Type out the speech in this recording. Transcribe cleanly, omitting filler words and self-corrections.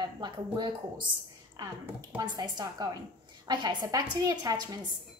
like a workhorse once they start going. Okay, so back to the attachments.